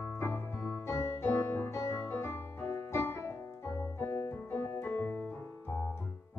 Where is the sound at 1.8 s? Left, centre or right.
Left.